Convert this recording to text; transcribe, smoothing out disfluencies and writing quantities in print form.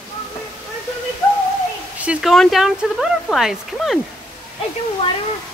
Where's we going? She's going down to the butterflies. Come on. Is there water?